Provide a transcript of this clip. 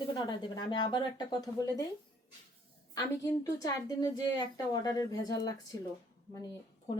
দেবেন, অর্ডার দেবেন। আমি আবারও একটা কথা বলে দিই, আমি কিন্তু 4 দিনে যে একটা অর্ডারের ভেজাল লাগছিল, মানে ফোনে।